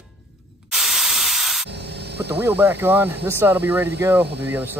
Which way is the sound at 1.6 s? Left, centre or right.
Right.